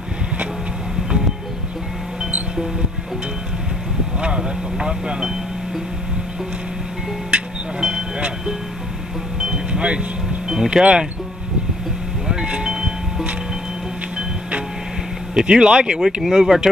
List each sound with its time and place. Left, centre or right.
4.4 s speech: centre
7.2 s music: right
9.4 s wind chime: right
10.5 s speech: centre
12.3 s music: right
15.4 s speech: right